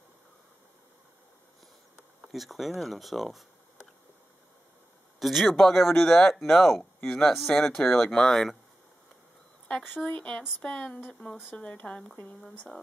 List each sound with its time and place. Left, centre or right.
2.2 s speech: centre
5.2 s speech: centre
9.7 s speech: centre
12.0 s speech: centre